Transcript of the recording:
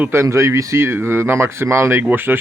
Ten JVC na maksymalnej głośności.